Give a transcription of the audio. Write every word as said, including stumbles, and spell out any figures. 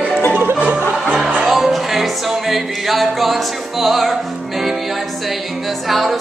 Okay, so maybe I've gone too far. Maybe I'm saying this out of